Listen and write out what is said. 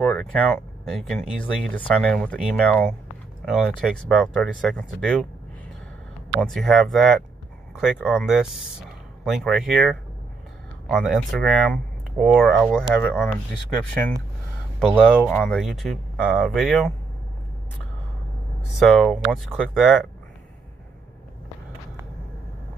Account. You can easily just sign in with the email. It only takes about 30 seconds to do. Once you have that, click on this link right here on the Instagram, or I will have it on the description below on the YouTube video. So once you click that,